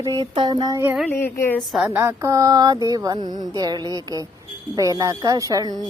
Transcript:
ತನಯಳಿಗೆ ಸನಕಾದಿ ವಂದ್ಯಳಿಗೆ Benaka.